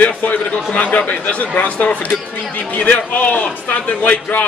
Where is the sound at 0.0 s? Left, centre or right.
Left.